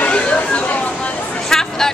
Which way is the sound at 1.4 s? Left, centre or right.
Centre.